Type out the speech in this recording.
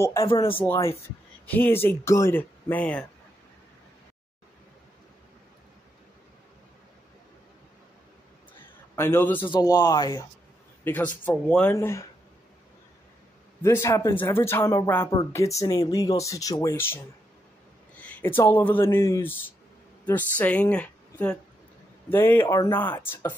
Ever in his life. He is a good man. I know this is a lie, because for one, this happens every time a rapper gets in a legal situation. It's all over the news. They're saying that they are not